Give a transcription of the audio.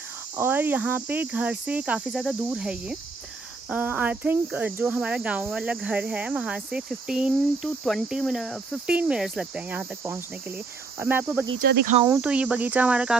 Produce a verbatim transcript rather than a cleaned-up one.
और यहाँ पे घर से काफ़ी ज़्यादा दूर है ये। I think जो हमारा गांव वाला घर है वहाँ से fifteen to twenty minute fifteen minutes लगते हैं यहाँ तक पहुँचने के लिए। और मैं आपको बगीचा दिखाऊँ तो ये बगीचा हमारा काफ़ी।